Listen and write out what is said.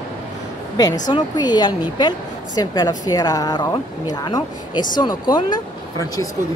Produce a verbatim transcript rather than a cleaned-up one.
Bene, sono qui al Mipel, sempre alla Fiera R O Milano, e sono con Francesco Di